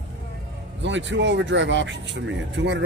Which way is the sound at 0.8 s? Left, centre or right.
Right.